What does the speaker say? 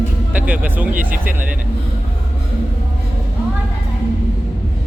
ถ้าเกิดกระสูง20เซนเลยเนี่ย